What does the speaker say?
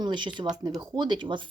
Щось у вас не виходить, у вас.